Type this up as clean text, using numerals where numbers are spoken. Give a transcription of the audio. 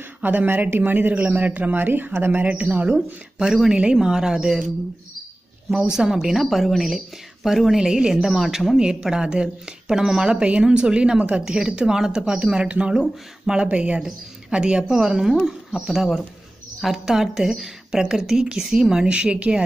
அதை மிரட்டி மனிதர்களை மிரட்டுற மாதிரி அதை மிரட்டினாலும் பருவநிலை மாறாது. மௌசம் அப்படின்னா பருவநிலை. பருவநிலையில் எந்த மாற்றமும் ஏற்படாது. இப்போ நம்ம மழை பெய்யணும்னு சொல்லி நம்ம கத்தி எடுத்து வானத்தை பார்த்து மிரட்டினாலும் மழை பெய்யாது. அது எப்போ வரணுமோ அப்போ தான் வரும். அர்த்தார்த்து பிரகிருதி கிசி மனுஷ்யக்கே.